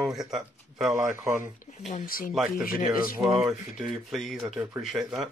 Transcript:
Hit that bell icon, like the video as well if you do, please. I do appreciate that.